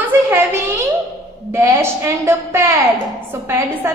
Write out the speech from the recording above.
Having dash and a pad. So pad.